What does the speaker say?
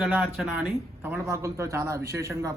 దళార్చన అని తమలపాకులతో చాలా విశేషంగా.